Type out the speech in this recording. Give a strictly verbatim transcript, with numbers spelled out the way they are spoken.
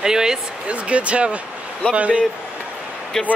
Anyways, it's good to have Love you, babe. Good work.